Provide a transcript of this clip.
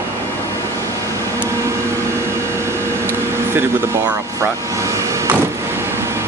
Fitted with a bar up front.